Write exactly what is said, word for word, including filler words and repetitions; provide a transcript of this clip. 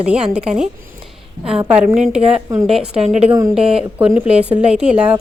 అందుకని పర్మనెంట్గా ఉండే, స్టాండర్డ్గా ఉండే కొన్ని ప్లేసుల్లో అయితే ఇలా.